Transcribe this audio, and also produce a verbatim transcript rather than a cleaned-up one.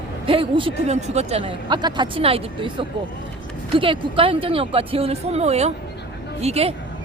백오십구 명 죽었잖아요. 아까 다친 아이들도 있었고. 그게 국가행정력과 재원을 소모해요? 이게?